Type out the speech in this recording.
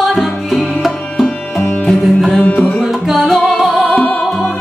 Para ti, que tendrán todo el calor.